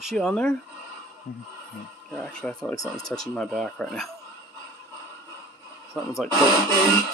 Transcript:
Is she on there? Mm-hmm. Yeah, actually, I feel like something's touching my back right now. Something's like...